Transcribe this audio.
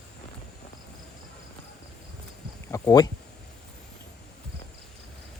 อะโกย